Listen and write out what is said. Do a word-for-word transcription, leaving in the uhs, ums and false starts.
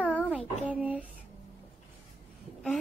Oh my goodness.